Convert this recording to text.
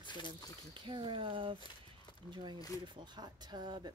That I'm taking care of, enjoying a beautiful hot tub at